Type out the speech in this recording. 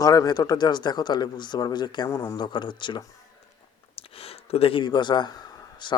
ঘরের ভেতরটা জাস্ট দেখো, তাহলে বুঝতে পারবে যে কেমন অন্ধকার হচ্ছিলো। তো দেখি বিপাশা।